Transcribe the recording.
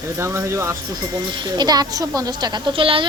এর দাম রাখা যাবে 850 টাকা। এটা 850 টাকা। তো চলে আসবে।